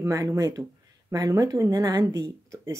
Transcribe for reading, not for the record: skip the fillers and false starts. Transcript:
معلوماته ان أنا عندي.